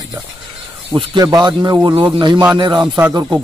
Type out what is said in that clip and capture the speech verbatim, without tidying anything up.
उसके बाद में वो लोग नहीं माने, रामसागर को।